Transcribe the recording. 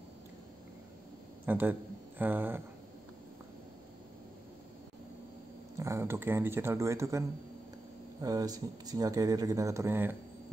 Nah, untuk yang di channel 2 itu kan sinyal carrier generatornya ya.